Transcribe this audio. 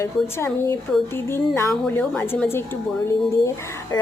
করছি। আমি প্রতিদিন না হলেও মাঝে মাঝে একটু বোরোলিন দিয়ে।